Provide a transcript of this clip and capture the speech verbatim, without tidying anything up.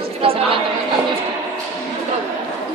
Está salvando ao niño.